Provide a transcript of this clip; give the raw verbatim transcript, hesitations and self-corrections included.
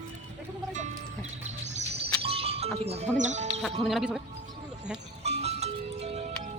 হ্যাঁ।